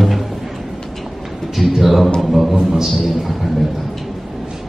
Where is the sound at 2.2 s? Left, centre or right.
Centre.